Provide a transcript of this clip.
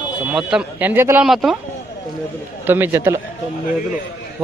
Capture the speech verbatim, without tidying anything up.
So మొత్తం ఎన్ని జతలు మొత్తం? తొమ్మిది జతలు. తొమ్మిది.